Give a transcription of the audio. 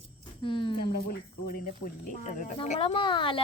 നമ്മുടെ പുൽക്കൂടിന്റെ പുല്ല് അത് ഇതൊക്കെ. നമ്മളെ മാല.